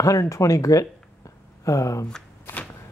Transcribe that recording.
120 grit.